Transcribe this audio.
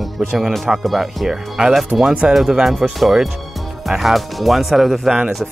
which I'm going to talk about here. I left one side of the van for storage. I have one side of the van as a